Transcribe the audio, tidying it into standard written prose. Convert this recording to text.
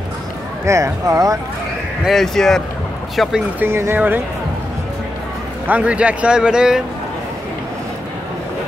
Yeah, alright. There's your shopping thing in there, I think. Hungry Jack's over there.